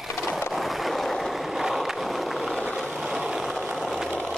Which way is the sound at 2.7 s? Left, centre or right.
Centre.